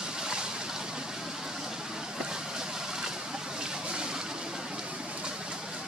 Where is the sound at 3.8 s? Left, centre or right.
Right.